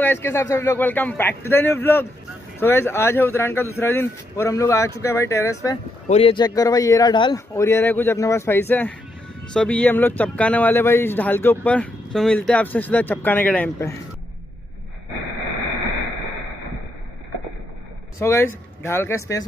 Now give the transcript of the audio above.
Guys के साथ सब लोग welcome back to the new vlog. So guys आज है उत्तरायण का दूसरा दिन और हम लोग आ चुके हैं भाई टेरेस पे। और ये चेक करो भाई, ये रहा ढाल और ये रहा कुछ अपने पास पैसे। सो अभी ये हम लोग चपकाने वाले भाई इस ढाल के ऊपर। तो मिलते हैं आपसे सीधा चपकाने के टाइम पे। सो गाइस ढाल का स्पेस।